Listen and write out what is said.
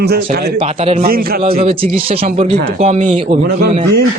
আসলে পাতারের মানুষগুলো ওইভাবে চিকিৎসা সম্পর্কে একটু কমই মনে করেন। মানে।